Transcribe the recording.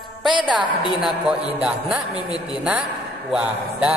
Pedah dina kaidahna mimitina wahda.